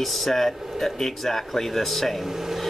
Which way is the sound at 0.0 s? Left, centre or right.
Centre.